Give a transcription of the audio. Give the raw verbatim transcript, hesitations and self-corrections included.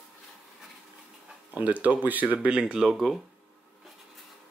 On the top we see the Beelink logo.